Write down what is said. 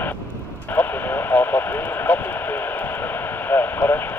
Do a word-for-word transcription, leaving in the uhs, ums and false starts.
Continue, Alpha three, copy three, uh, correction.